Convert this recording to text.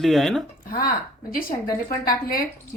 आहे ना? हा, म्हणजे शेंगदाणे पण टाकले.